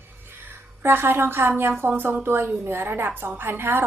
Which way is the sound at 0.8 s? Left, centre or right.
Right.